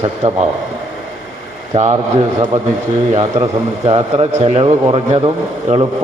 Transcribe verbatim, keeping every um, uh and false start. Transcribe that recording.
ശക്തമാവും. Charge സംബന്ധിച്ച്, യാത്ര സംബന്ധിച്ച്, യാത്ര ചെലവ് കുറഞ്ഞതും എളുപ്പം.